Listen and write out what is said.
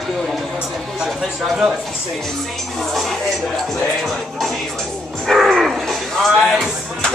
Drive it up. Nice.